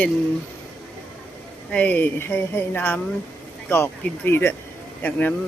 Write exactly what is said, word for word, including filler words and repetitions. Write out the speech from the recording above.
น ให้ให้ให้น้ำกอกกินฟรีด้วย อย่างน้ำ